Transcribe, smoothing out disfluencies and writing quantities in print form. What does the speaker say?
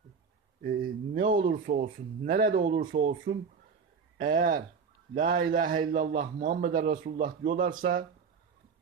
Ne olursa olsun, nerede olursa olsun eğer La ilahe illallah Muhammeden Resulullah diyorlarsa.